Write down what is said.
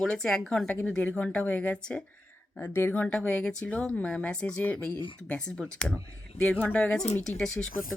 বলেছে 1 ঘন্টা, কিন্তু 1.5 ঘন্টা হয়ে গেছে। 1.5 ঘন্টা হয়ে গেছিলো মেসেজে, এই মেসেজ বলছি কেন, 1.5 ঘন্টা হয়ে গেছে মিটিংটা শেষ করতে।